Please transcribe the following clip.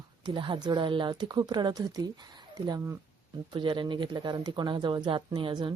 तिला हात जोडायला लाव. ती खूप रडत होती. तिला पुजाऱ्यांनी घेतलं, कारण ती कोणाजवळ जात नाही अजून.